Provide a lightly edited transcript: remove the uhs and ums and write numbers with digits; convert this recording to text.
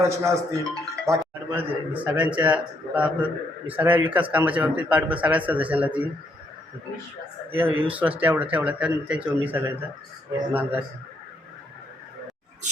रचना असतील, बाकी पाठबळ दिले. मी सगळ्यांच्या बाबत, मी सगळ्या विकास कामाच्या बाबतीत पाठबळ सगळ्या सदस्यांना देईन. जे विश्वास तेवढा ठेवला त्यांच्यावर मी सगळ्यांचा मान राखेन.